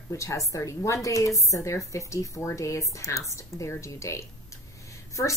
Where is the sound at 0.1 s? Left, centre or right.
Left.